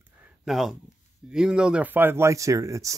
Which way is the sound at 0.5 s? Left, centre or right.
Centre.